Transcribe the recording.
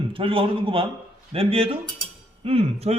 전류가 흐르는구만. 냄비에도 전류.